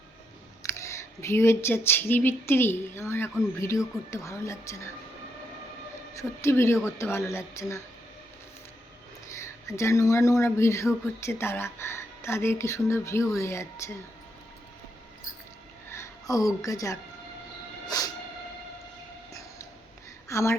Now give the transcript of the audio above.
ভিউয়ের যা ছিঁড়ি বিত্তিরি, আমার এখন ভিডিও করতে ভালো লাগছে না, সত্যি ভিডিও করতে ভালো লাগছে না। আর যারা নোংরা নোংরা ভিডিও করছে তাদের কি সুন্দর ভিউ হয়ে যাচ্ছে। হোক যাক, আমার।